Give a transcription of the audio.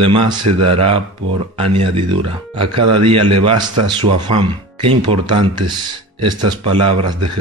Demás se dará por añadidura. A cada día le basta su afán. Qué importantes estas palabras de